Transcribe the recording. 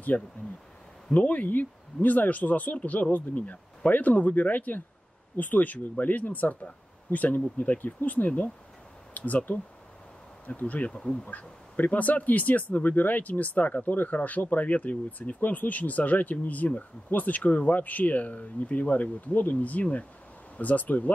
Ягод на ней. Но и не знаю, что за сорт, уже рос до меня. Поэтому выбирайте устойчивые к болезням сорта. Пусть они будут не такие вкусные, но зато это уже я по кругу пошел. При посадке, естественно, выбирайте места, которые хорошо проветриваются. Ни в коем случае не сажайте в низинах. Косточковые вообще не переваривают воду, низины, застой влаги.